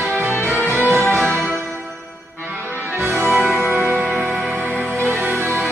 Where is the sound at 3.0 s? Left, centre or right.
Right.